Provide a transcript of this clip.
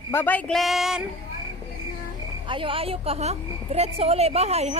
Bye-bye, Glenn. Ayo-ayo ka, ha? Diretso uli bahay, ha?